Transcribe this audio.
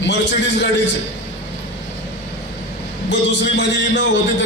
Mercedes गाडीचे. मग दुसरी माझी इनोव्हा होती.